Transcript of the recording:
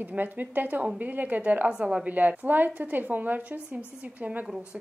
Xidmət müddəti 11 ilə qədər azala bilər. Fly T telefonlar üçün simsiz yükləmə qurğusu.